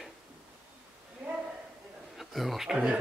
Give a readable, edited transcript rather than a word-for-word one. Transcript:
Øverst.